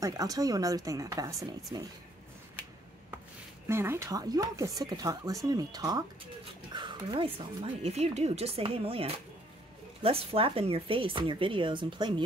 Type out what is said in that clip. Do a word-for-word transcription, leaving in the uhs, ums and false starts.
Like, I'll tell you another thing that fascinates me. Man, I talk. You all get sick of talk, listening to me talk? Christ almighty. If you do, just say, hey, Maleah, less flapping your face in your videos and play music.